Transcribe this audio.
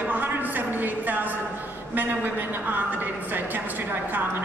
178,000 men and women on the dating site Chemistry.com and